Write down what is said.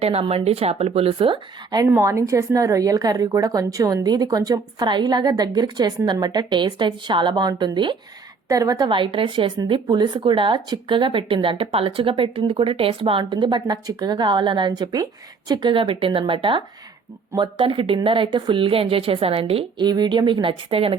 నమ్మండి చేపల పులుసు. అండ్ మార్నింగ్ చేసిన రొయ్యల కర్రీ కూడా కొంచెం ఉంది. ఇది కొంచెం ఫ్రై లాగా దగ్గరికి చేసింది అనమాట. టేస్ట్ అయితే చాలా బాగుంటుంది. తర్వాత వైట్ రైస్ చేసింది. పులుసు కూడా చిక్కగా పెట్టింది, అంటే పలచగా పెట్టింది కూడా టేస్ట్ బాగుంటుంది. బట్ నాకు చిక్కగా కావాలని అని చెప్పి చిక్కగా పెట్టింది అనమాట. మొత్తానికి డిన్నర్ అయితే ఫుల్గా ఎంజాయ్ చేశానండి. ఈ వీడియో మీకు నచ్చితే కనుక.